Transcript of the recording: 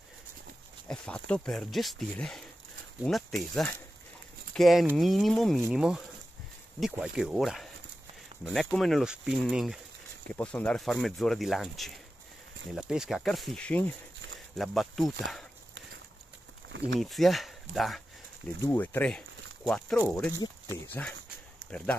È fatto per gestire un'attesa che è minimo minimo di qualche ora. Non è come nello spinning che posso andare a fare mezz'ora di lanci. Nella pesca a carpfishing la battuta inizia dalle 2, 3, 4 ore di attesa per dare.